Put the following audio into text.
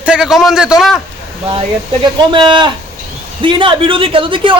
থেকে কমান যেত না? ভাই, এর থেকে কমে দিই না, ভিডিও দিকে যদি কেউ।